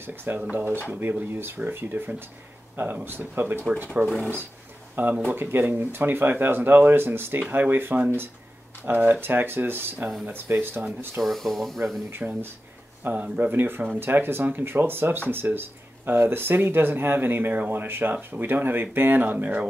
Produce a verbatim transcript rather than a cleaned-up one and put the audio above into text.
Six thousand dollars we'll be able to use for a few different, uh, mostly public works programs. Um, we'll look at getting twenty-five thousand dollars in the state highway fund uh, taxes. Um, that's based on historical revenue trends. Um, revenue from taxes on controlled substances. Uh, the city doesn't have any marijuana shops, but we don't have a ban on marijuana.